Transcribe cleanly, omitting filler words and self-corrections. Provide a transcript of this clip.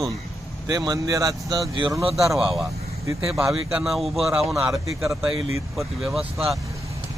ते मंदिराचा जीर्णोद्धार व्हावा, तिथे भाविकांना उभं राहून आरती करता येईल इतपत व्यवस्था.